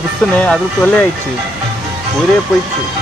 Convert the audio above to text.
புஷ்ஷுன்னு அதில் தொல்லையாயிடுச்சு, உயிரே போயிடுச்சு.